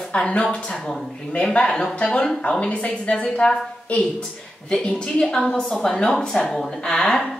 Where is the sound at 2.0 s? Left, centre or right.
Centre.